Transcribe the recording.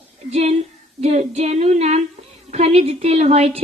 જેનું નામ ખનિજ તેલ હોય છે.